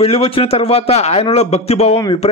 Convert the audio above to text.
వెళ్ళి వచ్చిన తర్వాత ఆయనలో భక్తిభావం.